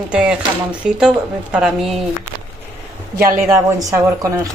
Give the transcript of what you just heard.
Jamoncito, para mí ya le da buen sabor con el